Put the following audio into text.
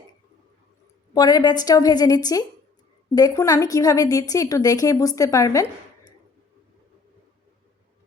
পরের ব্যাচটাও ভেজে নিচ্ছি। দেখুন আমি কিভাবে দিচ্ছি, একটু দেখেই বুঝতে পারবেন।